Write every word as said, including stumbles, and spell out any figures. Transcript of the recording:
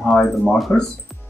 Hide the markers.